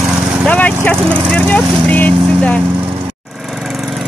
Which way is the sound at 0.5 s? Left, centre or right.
Centre.